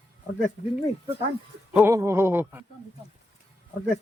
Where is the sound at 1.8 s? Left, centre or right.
Centre.